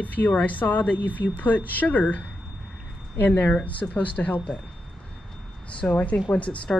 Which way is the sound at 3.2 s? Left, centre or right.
Left.